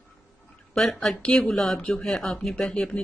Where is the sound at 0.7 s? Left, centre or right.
Centre.